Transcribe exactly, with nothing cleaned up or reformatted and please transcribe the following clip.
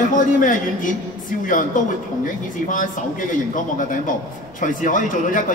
你開啲咩軟件，照樣都會同樣顯示翻喺手機嘅熒光幕嘅頂部，隨時可以做到一個。